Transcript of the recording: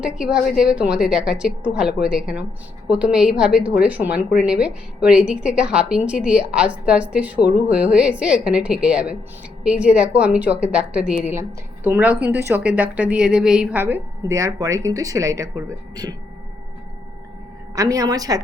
কীভাবে দেবে তোমাদের দেখাচ্ছি, একটু ভালো করে দেখে নাও। প্রথমে এইভাবে ধরে সমান করে নেবে, এবার এই দিক থেকে হাফ ইঞ্চি দিয়ে আস্তে আস্তে সরু হয়ে হয়ে এসে এখানে ঠেকে যাবে। এই যে দেখো আমি চকের দাগটা দিয়ে দিলাম, তোমরাও কিন্তু চকের দাগটা দিয়ে দেবে এইভাবে, দেওয়ার পরে কিন্তু সেলাইটা করবে। আমি আমার ছাত্র।